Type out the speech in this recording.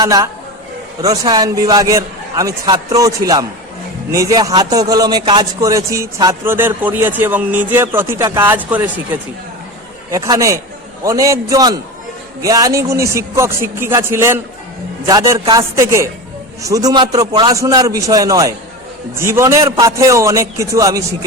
না, রসায়ন বিভাগের আমি ছাত্রও ছিলাম। নিজে হাতে কলমে কাজ করেছি, ছাত্রদের করিয়েছি এবং নিজে প্রতিটা কাজ করে শিখেছি। এখানে অনেকজন জ্ঞানী গুণী শিক্ষক শিক্ষিকা ছিলেন, যাদের কাছ থেকে শুধুমাত্র পড়াশোনার বিষয় নয়, জীবনের পাথেও অনেক কিছু আমি শিখে।